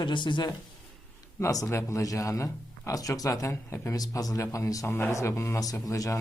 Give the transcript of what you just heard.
Size nasıl yapılacağını az çok zaten hepimiz puzzle yapan insanlarız ve bunun nasıl yapılacağını.